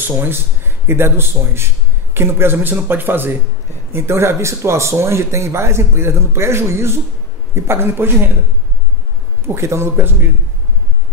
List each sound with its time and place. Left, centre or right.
0.0 s speech: right
9.5 s speech: right